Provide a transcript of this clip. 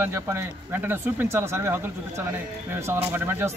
అని చెప్పని వెంటనే చూపించాలి, సర్వే హద్దులు చూపించాలని మేము ఈ సందర్భంగా డిమాండ్ చేస్తున్నాం.